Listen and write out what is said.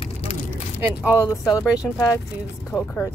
In all of the celebration packs, these code cards.